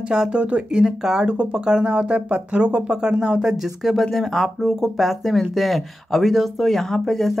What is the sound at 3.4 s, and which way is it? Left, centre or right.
Speech, centre.